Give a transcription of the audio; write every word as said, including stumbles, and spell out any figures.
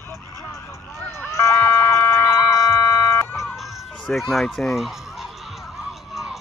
Six nineteen.